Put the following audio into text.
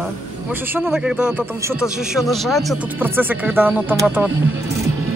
Может, еще надо когда-то там что-то же еще нажать, а тут в процессе, когда оно там это вот.